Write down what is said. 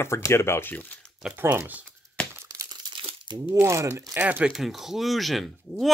Forget about you. I promise. What an epic conclusion.